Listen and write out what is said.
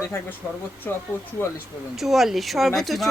থাকবে সর্বোচ্চ আপু 44 পর্যন্ত। 44 সর্বোচ্চ।